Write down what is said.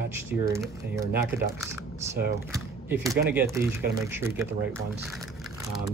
Your NACA ducts. So if you're going to get these, you got to make sure you get the right ones.